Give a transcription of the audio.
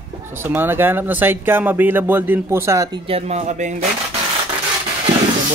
So sa mga naghanap na side cam, available din po sa atin dyan mga kabengbeng.